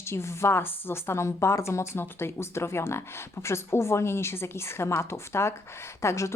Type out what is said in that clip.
W Was zostaną bardzo mocno tutaj uzdrowione poprzez uwolnienie się z jakichś schematów, tak? Także